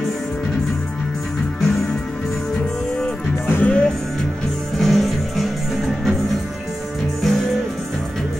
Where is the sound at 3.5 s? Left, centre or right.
Left.